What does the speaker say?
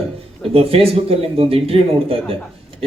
Facebook ಅಲ್ಲಿ ನಿಮ್ದೊಂದು interview ನೋಡ್ತಾ ಇದ್ದೆ.